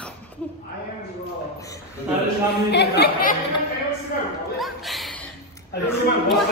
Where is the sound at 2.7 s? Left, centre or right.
Left.